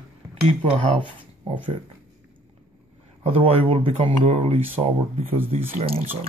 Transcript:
Keep a half of it. Otherwise it will become really sour because these lemons are.